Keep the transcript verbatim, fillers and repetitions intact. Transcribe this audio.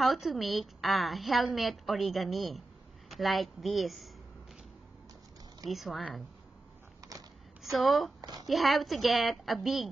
How to make a helmet origami like this. This one. So you have to get a big